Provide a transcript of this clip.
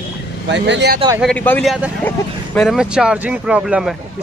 Wifi लिया था, wifi का डिब्बा भी लिया था। मेरे में चार्जिंग प्रॉब्लम है।